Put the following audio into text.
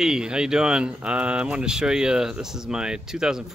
Hey, how you doing? I wanted to show you, this is my 2004.